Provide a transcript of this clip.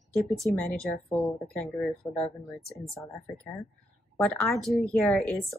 Deputy Manager for the Kangaroo for Lovenmood in South Africa. What I do here is